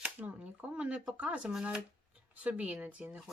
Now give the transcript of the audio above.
Ну, нікому не показуємо, навіть собі іноді не.